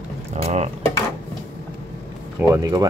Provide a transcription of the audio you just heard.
Đó. Nguồn thì các bạn.